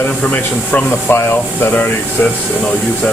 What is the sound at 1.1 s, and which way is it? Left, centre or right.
Speech, left.